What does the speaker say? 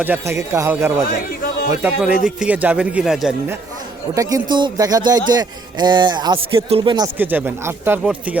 বাজার থাকে কাহালগার বাজার, হয়তো আপনার এদিক থেকে যাবেন কি না জানি না। ওটা কিন্তু দেখা যায় যে আজকে তুলবেন আজকে যাবেন, 8টার পর থেকে।